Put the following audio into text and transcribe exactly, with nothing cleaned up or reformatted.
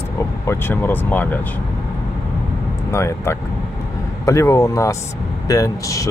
o, o czym rozmawiać. No i tak. Paliwo u nas pięć.